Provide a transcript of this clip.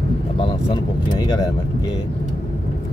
Tá balançando um pouquinho aí, galera, mas porque